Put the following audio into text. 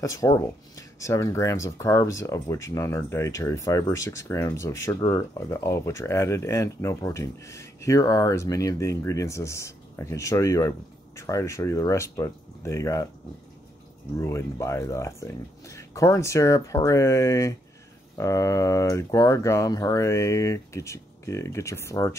That's horrible. 7 grams of carbs, of which none are dietary fiber, 6 grams of sugar, all of which are added, and no protein. Here are as many of the ingredients as I can show you. I would try to show you the rest, but they got ruined by the thing. Corn syrup, hooray. Guar gum, hooray. Get your